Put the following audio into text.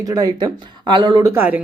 ആയിട്ട് ആളുകളോട് കാര്യങ്ങൾ.